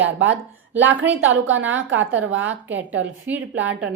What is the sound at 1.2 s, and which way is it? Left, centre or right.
Speech, right.